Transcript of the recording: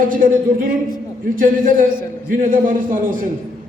Durdurun, ülkemizde de dünyada barış sağlansın.